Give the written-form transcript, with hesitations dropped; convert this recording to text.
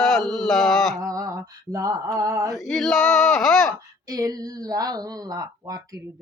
আল্লাহ। লা ইলাহা ইল্লাল্লাহ। ওয়াকির।